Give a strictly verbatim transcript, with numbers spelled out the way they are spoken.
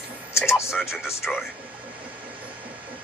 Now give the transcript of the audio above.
Search and destroy.